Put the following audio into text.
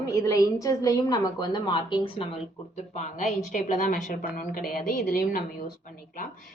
இதில் இன்ச்சஸ்லேயும் நமக்கு வந்து மார்க்கிங்ஸ் நம்மளுக்கு கொடுத்துருப்பாங்க. இன்ச் டேப்பில் தான் மெஷர் பண்ணணும்னு கிடையாது, இதுலேயும் நம்ம யூஸ் பண்ணிக்கலாம்.